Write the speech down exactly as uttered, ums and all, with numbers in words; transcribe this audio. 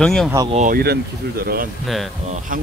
정형하고 이런 기술들은 네. 어, 한국.